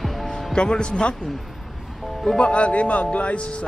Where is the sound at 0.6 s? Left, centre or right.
Left.